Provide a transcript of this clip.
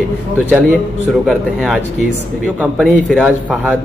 तो चलिए शुरू करते हैं आज की इस वीडियो। कंपनी फिराज फहद।